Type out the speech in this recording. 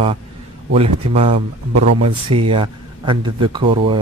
والاهتمام بالرومانسية عند الذكور.